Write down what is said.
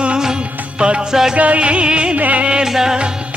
పచ్చగా ఈ నేల.